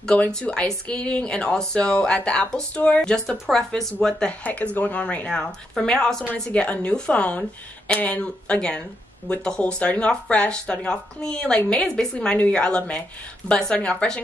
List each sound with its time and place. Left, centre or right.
0.0 s a woman's voice: left
3.3 s speech: centre
4.3 s speech: left
5.0 s a woman's voice: centre
6.3 s a woman's voice: left